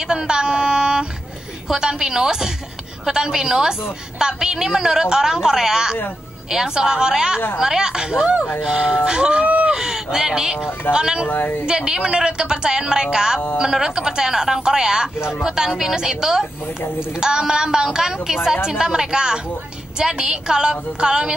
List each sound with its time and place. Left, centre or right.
0.0 s a woman's voice: centre
9.4 s a sound: right
9.8 s fowl: centre
10.1 s a woman's voice: centre
11.2 s speech: left
11.6 s a woman's voice: centre